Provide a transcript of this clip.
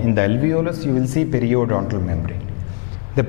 In the alveolus, you will see periodontal membrane. The